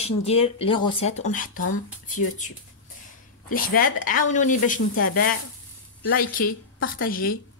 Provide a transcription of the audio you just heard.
ندير les recettes ونحطهم في يوتيوب. الحباب عاونوني باش نتابع، likez، partagez.